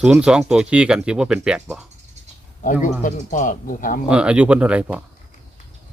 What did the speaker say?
02ตัวขี้กันที่ว่าเป็น8บ่ อายุเพิ่นพ่อได้ถาม เอออายุเพิ่นเท่าไหร่พ่อ?